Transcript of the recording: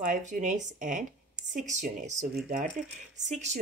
5 units and 6 units. So we got 6